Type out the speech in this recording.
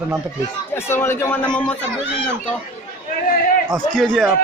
নামটা প্লিজ। আসসালামু আলাইকুম, আমার নাম মোহাম্মদ সাব্বির হোসেন শান্ত। আজকে যে।